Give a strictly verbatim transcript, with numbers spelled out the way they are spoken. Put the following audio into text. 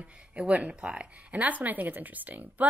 it wouldn't apply. And that's when I think it's interesting. But